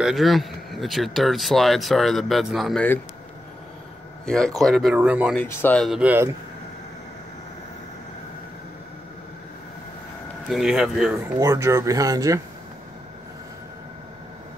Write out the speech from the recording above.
Bedroom. It's your third slide. Sorry, the bed's not made. You got quite a bit of room on each side of the bed. Then you have your wardrobe behind you.